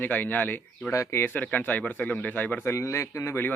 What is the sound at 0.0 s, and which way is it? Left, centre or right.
Speech, left.